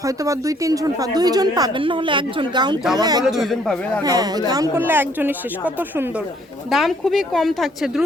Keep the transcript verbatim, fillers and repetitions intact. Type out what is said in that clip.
হয়তো বা দুই তিনজন পা দুইজন পাবেন, না হলে একজন। গাউন করলে জামা করলে একজন। দুইজন পাবেন আর গাউন করলে হ্যাঁ, গাউন করলে একজনই শেষ। কত সুন্দর, দাম খুবই কম থাকছে। দ্রুত।